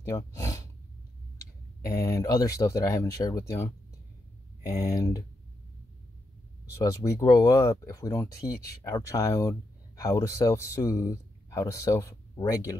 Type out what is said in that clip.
Y'all, and other stuff that I haven't shared with y'all. And so as we grow up, if we don't teach our child how to self-soothe, how to self-regulate,